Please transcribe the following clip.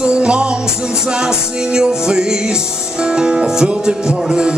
So long since I seen your face, I felt it part of.